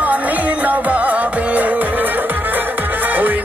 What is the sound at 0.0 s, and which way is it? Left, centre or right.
Music, right.